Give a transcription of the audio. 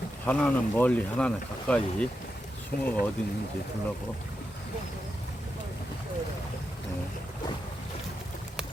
하나는 멀리, 하나는 가까이. 숭어가 어디 있는지 보려고. 네.